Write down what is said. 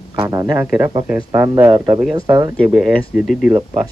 Kanannya akhirnya pakai standar, tapi kan standar CBS, jadi dilepas.